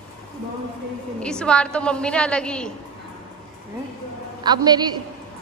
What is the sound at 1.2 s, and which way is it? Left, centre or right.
A woman's voice, centre.